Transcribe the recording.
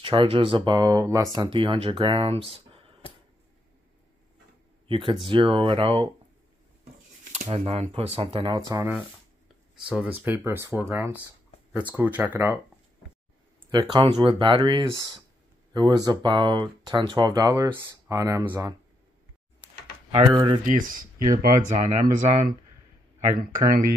Charger's about less than 300 grams. You could zero it out and then put something else on it. So this paper is 4 grams. It's cool, check it out. It comes with batteries. It was about $10, $12 on Amazon. I ordered these earbuds on Amazon. I'm currently